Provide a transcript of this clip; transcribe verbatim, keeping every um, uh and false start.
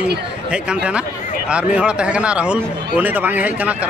ᱦᱮᱡ ᱠᱟᱱ ᱛᱟᱦᱮᱱᱟ᱾ ᱟᱨ ᱢᱤᱫ ᱦᱚᱲ ᱛᱟᱦᱮᱸ ᱠᱟᱱᱟ ᱨᱟᱦᱩᱞ, ᱩᱱᱤ ᱫᱚ ᱵᱟᱝ ᱦᱮᱡ ᱠᱟᱱᱟ।